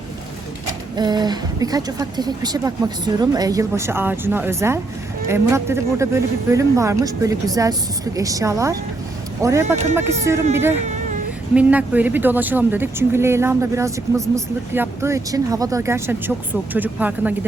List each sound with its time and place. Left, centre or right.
0.9 s speech: centre
11.5 s speech: centre